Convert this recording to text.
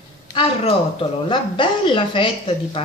Arrotolo la bella fetta di